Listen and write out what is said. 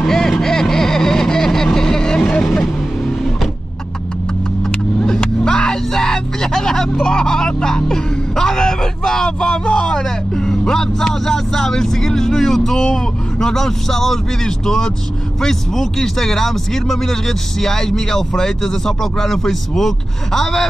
Mas é, filha da puta! Ah, vamos para amor! Vá, pessoal, já sabem, seguir-nos no YouTube, nós vamos postar lá os vídeos todos, Facebook, Instagram, seguir-me a mim nas redes sociais, Miguel Freitas, é só procurar no Facebook. Ah,